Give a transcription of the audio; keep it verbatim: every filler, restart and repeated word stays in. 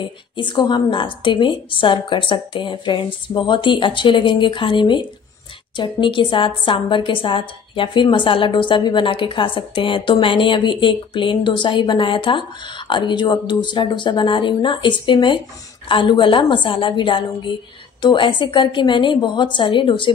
इसको हम नाश्ते में सर्व कर सकते हैं फ्रेंड्स। बहुत ही अच्छे लगेंगे खाने में, चटनी के साथ, सांभर के साथ, या फिर मसाला डोसा भी बना के खा सकते हैं। तो मैंने अभी एक प्लेन डोसा ही बनाया था और ये जो अब दूसरा डोसा बना रही हूँ ना, इस पे मैं आलू वाला मसाला भी डालूंगी। तो ऐसे करके मैंने बहुत सारे डोसे।